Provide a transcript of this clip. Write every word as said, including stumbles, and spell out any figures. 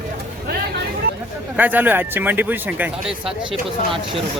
काय चालू आहे आजची मंडी पोझिशन काय? साडेसातशे पासून आठशे रुपये.